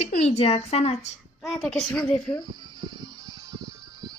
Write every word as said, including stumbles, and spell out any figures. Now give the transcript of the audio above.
Çıkmayacak. Sen aç. Evet arkadaşlar, ben de yapıyorum.